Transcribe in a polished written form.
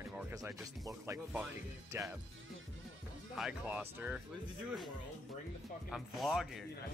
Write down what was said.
Anymore because I just look like fucking death. Hi, Closter. What did you do? World? Bring the fucking. I'm vlogging.